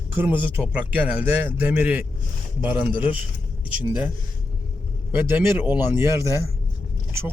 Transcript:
Kırmızı toprak genelde demiri barındırır içinde ve demir olan yerde çok